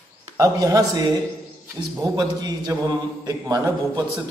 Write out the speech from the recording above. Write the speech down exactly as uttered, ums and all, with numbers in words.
अब यहां से इस बहुपद की जब हम एक मानक बहुपद से।